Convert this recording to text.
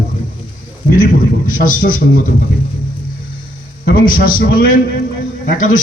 বিধিপূর্বক শাস্ত্রসম্মতভাবে। এবং শাস্ত্র বললেন একাদশী।